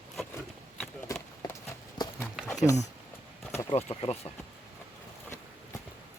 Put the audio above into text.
Таке воно. Це просто краса.